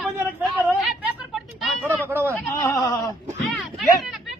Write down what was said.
Paper ಕೊಡ್ತೀನಿ. ಕೊಡವ ಕೊಡವ.